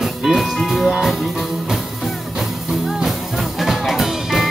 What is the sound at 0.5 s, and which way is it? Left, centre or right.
Speech, centre.